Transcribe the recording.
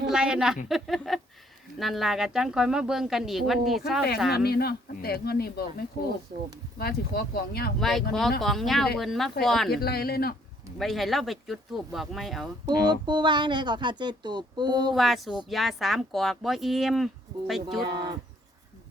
ไล่นะ นั่นล่ะก็จังคอยมาเบิ่งกันอีกวันที่ คันแตก 23 งวดนี้เนาะคันแตกงวดนี้บอกแม่ครู่ว่าสิขอกองเหย้า ไว้ขอกองเหย้าเพิ่นมาฟ้อน เก็ดไรเลยเนาะ ไปให้เราไปจุดธูปบอกไม่เอา ปูวางเลยก็ค่ะเจตูปู ปูว่าสูบยาสามกอกบ่อิ่มไปจุด